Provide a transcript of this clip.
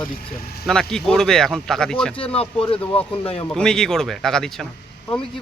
দিচ্ছে না। না না, কি করবে এখন? টাকা দিচ্ছেন? বলছে না, পরে দেবো, এখন নাই আমার। তুমি কি করবে? টাকা দিচ্ছে না। আমি কি।